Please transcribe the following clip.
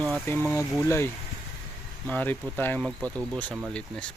Yung ating mga gulay. Maaari po tayong magpatubo sa maliit na